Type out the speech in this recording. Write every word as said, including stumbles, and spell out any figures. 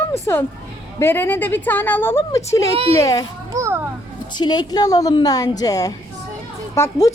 Musun? Beren'e de bir tane alalım mı çilekli? Bu. Çilekli alalım bence. Bak bu.